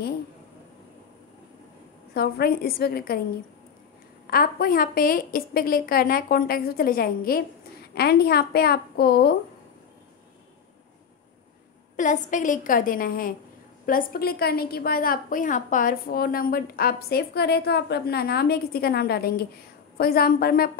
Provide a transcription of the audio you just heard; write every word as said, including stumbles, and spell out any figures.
So friends, इस पर click करेंगे, आपको यहाँ पे इस पर क्लिक करना है, कॉन्टैक्ट पे चले जाएंगे एंड यहाँ पे आपको प्लस पे क्लिक कर देना है। प्लस पे क्लिक करने के बाद आपको यहाँ पर फ़ोन नंबर आप सेव कर रहे हैं तो आप अपना नाम या किसी का नाम डालेंगे। फॉर एग्जांपल मैं।